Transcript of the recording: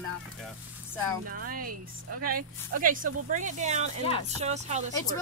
Enough. Yeah. So nice. Okay. Okay. So we'll bring it down and show us how this works.